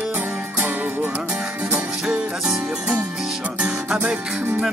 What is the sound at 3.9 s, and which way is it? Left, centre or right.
Music, centre.